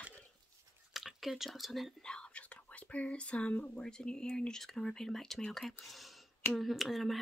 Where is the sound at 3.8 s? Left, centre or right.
Centre.